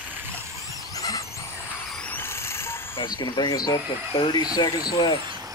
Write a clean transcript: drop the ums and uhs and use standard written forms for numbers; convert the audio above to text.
That's going to bring us up to 30 seconds left.